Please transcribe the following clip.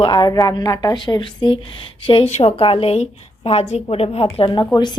আর রান্নাটা সেরছি সেই সকালেই, ভাজি করে ভাত রান্না করছি।